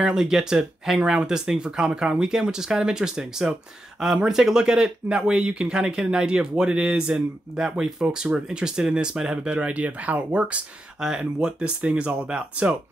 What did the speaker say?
Apparently get to hang around with this thing for Comic-Con weekend, which is kind of interesting. So we're going to take a look at it, and that way you can kind of get an idea of what it is, and that way folks who are interested in this might have a better idea of how it works and what this thing is all about. So